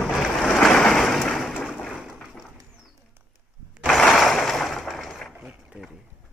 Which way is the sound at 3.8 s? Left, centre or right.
Centre.